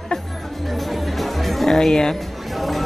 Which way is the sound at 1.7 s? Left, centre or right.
Centre.